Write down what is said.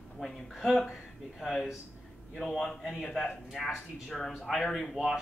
when you cook, because you don't want any of that nasty germs. I already washed.